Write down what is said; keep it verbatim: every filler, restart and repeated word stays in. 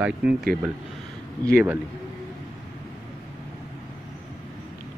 Lightning cable, ये वाली।